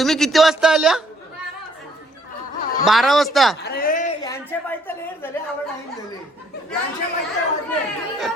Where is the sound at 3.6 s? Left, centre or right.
Left.